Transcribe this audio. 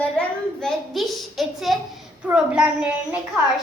Ve diş eti problemlerine karşı.